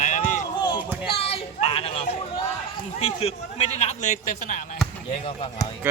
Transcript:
อะไรนะพี่ ปานน่ะเหรอ ไม่คือไม่ได้นับเลยเต็มสนามเลย เยอะก็ฝั่งเราอีก